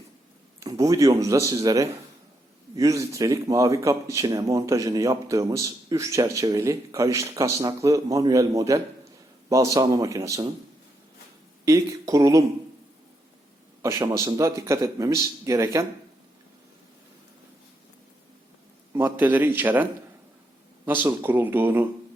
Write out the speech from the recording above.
Bu videomuzda sizlere 100 litrelik mavi kap içine montajını yaptığımız 3 çerçeveli kayışlı kasnaklı manuel model bal sağma makinesinin ilk kurulum aşamasında dikkat etmemiz gereken maddeleri içeren nasıl kurulduğunu.